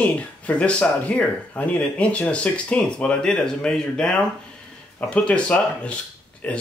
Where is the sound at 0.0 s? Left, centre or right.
Centre.